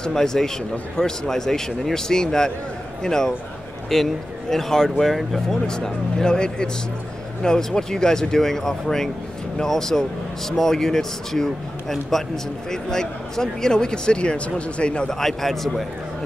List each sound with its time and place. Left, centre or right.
0.0 s speech: centre
15.1 s a man's voice: centre